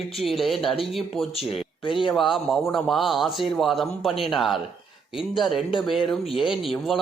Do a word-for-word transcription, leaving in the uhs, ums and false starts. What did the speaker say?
மகிழ்ச்சியிலே நடுங்கி போச்சு. பெரியவா மௌனமா ஆசீர்வாதம் பண்ணினார். இந்த ரெண்டு பேரும் ஏன் இவ்வளவு